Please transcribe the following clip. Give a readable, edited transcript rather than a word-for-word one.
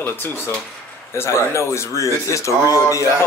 Too, so that's how you know it's real. It's the real deal.